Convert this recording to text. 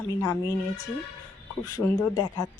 আমি নামিয়ে নিয়েছি, খুব সুন্দর দেখাচ্ছে।